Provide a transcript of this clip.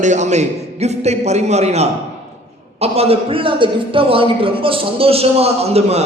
அம்மை கிஃப்டை பரிமாறினார். அப்ப அந்த பிள்ளை அந்த கிஃப்டை வாங்கிட்டு ரொம்ப சந்தோஷமா அந்த